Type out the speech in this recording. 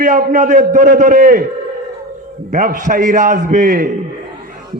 আপনাদের ধরে ধরে ব্যবসায়ীরা আসবে।